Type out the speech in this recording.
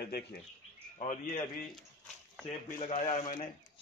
देखिए, और ये अभी टेप भी लगाया है मैंने।